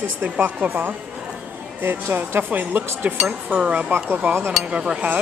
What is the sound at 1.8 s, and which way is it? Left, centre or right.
Speech, right.